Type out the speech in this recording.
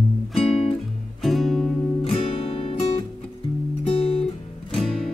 (no speech)